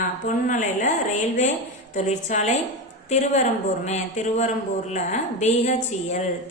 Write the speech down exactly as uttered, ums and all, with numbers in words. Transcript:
பொன்மலையில் railway தொழிற்சாலை. திருவரம்பூர் மே திருவரம்பூரில் BHEL.